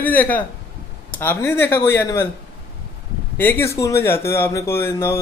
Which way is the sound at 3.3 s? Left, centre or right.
Centre.